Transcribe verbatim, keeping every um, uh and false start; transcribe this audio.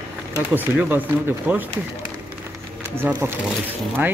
Kako su ljubazni ovdje u pošti, zapakovali su majice.